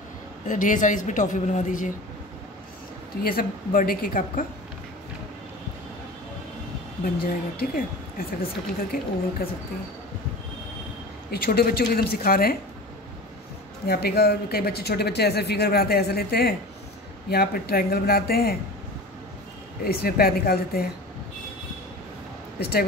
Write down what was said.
ऐसे ढेर सारी इस पर टॉफ़ी बनवा दीजिए। तो ये सब बर्थडे केक आपका बन जाएगा, ठीक है। ऐसा कर सर्कल करके ओवल कर सकते हैं। ये छोटे बच्चों को एकदम सिखा रहे हैं। यहाँ पे कई बच्चे, छोटे बच्चे ऐसे फिगर बनाते हैं, ऐसे लेते हैं, यहाँ पे ट्रायंगल बनाते हैं, इसमें पैर निकाल देते हैं इस टाइप।